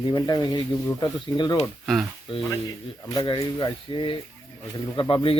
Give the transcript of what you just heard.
Time এই রোডটা তো সিঙ্গেল রোড। হ্যাঁ। তো আমরা গাড়ি আইসে লোকাল পাবলিক।